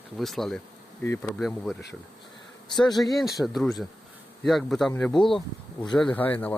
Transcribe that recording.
Вислали і проблему вирішили. Все ж інше, друзі, як би там не було, вже лягає на вас.